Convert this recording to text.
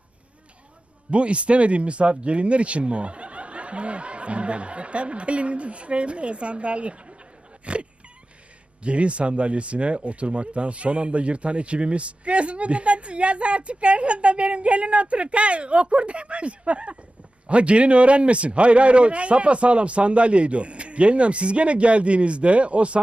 Bu istemediğim misafir gelinler için mi o? Ne? Sandalye. Tabii gelini düşüreyim diye sandalye. Gelin sandalyesine oturmaktan son anda yırtan ekibimiz. Kız bunu da yazar çıkarır da benim gelin oturur. Okur demiş. Ha, gelin öğrenmesin. Hayır hayır, o Hayır, hayır. sapasağlam sandalyeydi o. Gelin hanım, siz gene geldiğinizde o